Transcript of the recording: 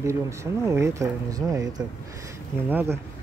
Беремся. Ну, это, не знаю, это не надо.